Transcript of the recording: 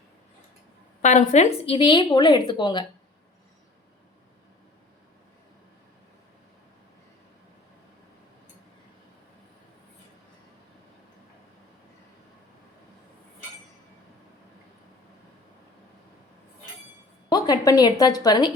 பாருங்கள் ஃப்ரெண்ட்ஸ், இதே போல் எடுத்துக்கோங்க. கட் பண்ணி எடுத்தாச்சு பாருங்கள்.